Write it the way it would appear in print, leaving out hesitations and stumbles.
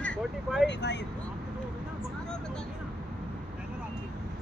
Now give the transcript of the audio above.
45।